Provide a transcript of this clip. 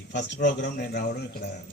First programme నేను రావడం ఇక్కడ.